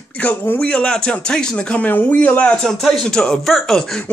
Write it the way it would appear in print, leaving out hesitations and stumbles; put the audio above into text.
Because when we allow temptation to come in, when we allow temptation to avert us,